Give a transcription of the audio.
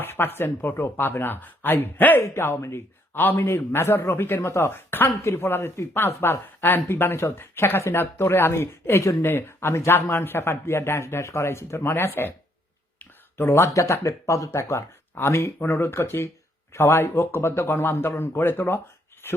10% ভোটও পাবে না। I hate Awami League. Awami League major রফিকের মতো খানকির ফলারে তুই 5 বার এমপি বানিয়েছ। শেখ হাসিনা, তোরে আমি এই জন্যে আমি জার্মান শেফার্ড দিয়ে ড্যান্স ড্যান্স করাইছি, তোর মনে আছে? তোর লজ্জা থাকলে পদত্যাগ কর। আমি অনুরোধ করছি, সবাই ঐক্যবদ্ধ গণ আন্দোলন গড়ে তোলো।